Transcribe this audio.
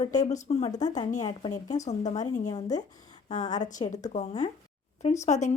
Table spoon மட்டும் தான் தண்ணி ஆட் பண்ணியிருக்கேன். ஸோ இந்த மாதிரி நீங்கள் வந்து அரைச்சி எடுத்துக்கோங்க. ஃப்ரெண்ட்ஸ், பார்த்திங்கன்னா.